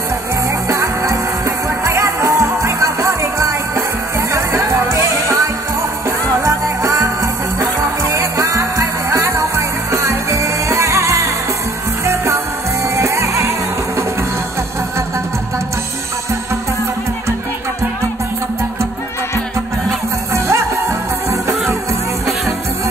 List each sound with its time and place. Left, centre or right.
0.7 s music: right
20.3 s music: right